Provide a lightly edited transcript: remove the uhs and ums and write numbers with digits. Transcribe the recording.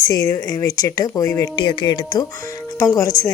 ചെയ്ത് വെച്ചിട്ട് പോയി വെട്ടിയൊക്കെ എടുത്തു. അപ്പം കുറച്ച്.